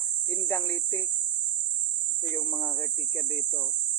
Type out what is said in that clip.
Hindang Leyte. Ito yung mga caretaker dito.